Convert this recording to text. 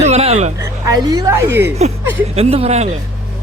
പറയാനുള്ളത്? അലിവായി. എന്ത് പറയാനുള്ളത്?